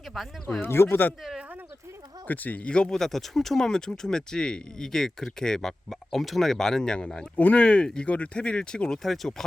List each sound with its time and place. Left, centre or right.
0.1 s speech: centre
0.6 s speech: left
2.2 s speech: left
2.9 s speech: centre
9.0 s speech: centre